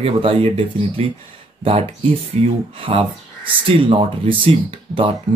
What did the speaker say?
बताइए definitely that if you have still not received that.